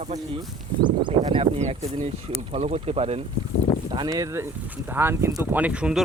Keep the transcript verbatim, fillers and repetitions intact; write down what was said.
পাশাপাশি এখানে আপনি একটা জিনিস ফলো করতে পারেন, ধানের ধান কিন্তু অনেক সুন্দর।